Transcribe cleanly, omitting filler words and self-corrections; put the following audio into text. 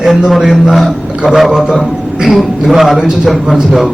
എന്ന് പറയുന്ന കഥാപാത്രം നിങ്ങൾ ആലോചിച്ച ചിലപ്പോൾ മനസ്സിലാവും.